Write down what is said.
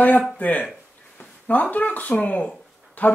いあって、なんとなくその食